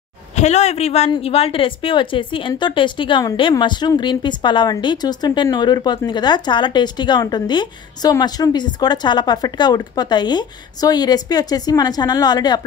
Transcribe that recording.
Hello everyone, ఇవాళ recipe వచ్చేసి ఎంతో టేస్టీగా ఉండే mushroom green peas pulao అండి. చూస్తుంటే నోరూరిపోతుంది కదా, చాలా టేస్టీగా ఉంటుంది. So mushroom pieces కూడా చాలా పర్ఫెక్ట్గా ఉడికిపోతాయి. సో ఈ రెసిపీ వచ్చేసి మన ఛానల్లో ఆల్రెడీ